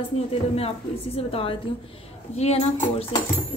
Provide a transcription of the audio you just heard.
नहीं होते तो मैं आपको इसी से बता देती हूँ। ये है ना कोर्सेट।